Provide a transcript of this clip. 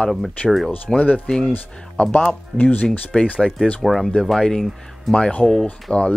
Of materials. One of the things about using space like this, where I'm dividing my whole